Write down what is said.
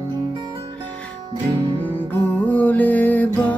बिन बोले।